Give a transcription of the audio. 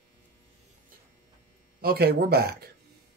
Okay, we're back.